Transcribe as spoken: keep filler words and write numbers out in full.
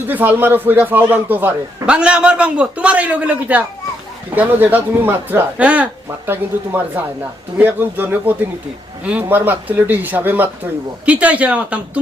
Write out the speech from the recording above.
যদি ফাল মারো ফইরা ফাও ভাঙতে পারে। বাংলা আমার ভাঙবো, তোমার এই লগে লগে কিতা? কেন যেটা তুমি মাত্রা হ্যাঁ। মাত্রা কিন্তু তোমার যায় না। তুমি এখন জনপ্রতিনিধি, তোমার মাতৃ হিসাবে মাত্র হইব। কিতা হিসাবে মারতাম?